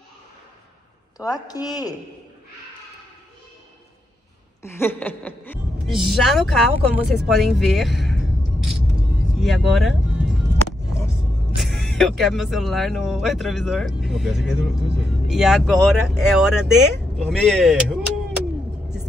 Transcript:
Tô aqui. Já no carro, como vocês podem ver. E agora? Nossa. Eu quero meu celular no retrovisor. Eu penso que é retrovisor. E agora é hora de dormir.